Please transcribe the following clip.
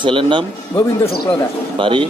ছেলের নাম? গোবিন্দ শুক্লদাস। বাড়ি?